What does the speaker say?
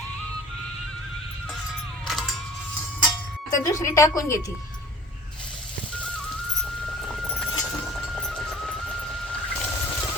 आता दुसरी टाकून घेते.